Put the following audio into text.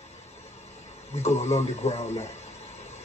We going underground now.